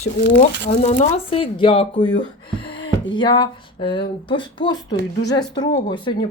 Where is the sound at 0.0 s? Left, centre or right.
Left.